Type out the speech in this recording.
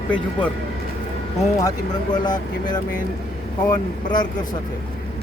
Page ઉપર હું Hatim રંગવાલા, cameraman પવન પરારકર સાથે.